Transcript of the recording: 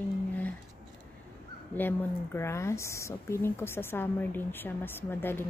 Lemongrass. So, feeling ko sa summer din siya mas madaling.